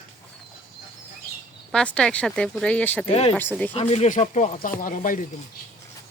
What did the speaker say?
পাঁচটা একসাথে পুরো ইয়ের সাথে পারছো দেখি। আমি সব তো আরো বাইরে দেবো।